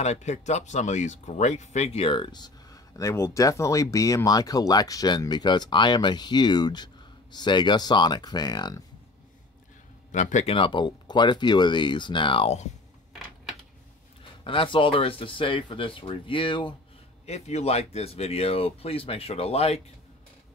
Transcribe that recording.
I picked up some of these great figures, and they will definitely be in my collection because I am a huge SegaSonic fan. And I'm picking up quite a few of these now. And that's all there is to say for this review. If you like this video, please make sure to like,